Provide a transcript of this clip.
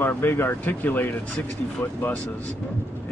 Our big articulated 60-foot buses.